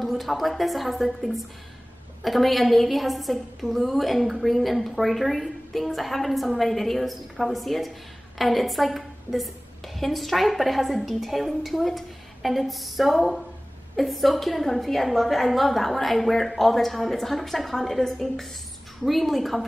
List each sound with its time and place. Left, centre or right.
0.0 s a woman's voice: centre